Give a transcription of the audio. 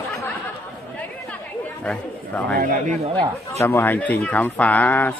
Đây, dạo hành. Ra một hành trình khám phá.